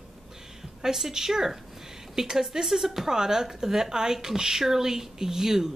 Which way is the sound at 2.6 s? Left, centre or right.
Centre.